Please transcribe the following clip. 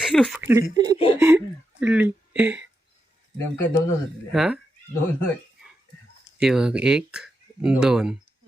पडली पडली. नेमक्या दोनच होते. हा. दोनच. ते बघ, एक, दोन.